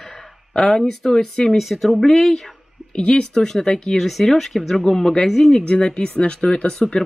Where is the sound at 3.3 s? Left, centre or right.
Centre.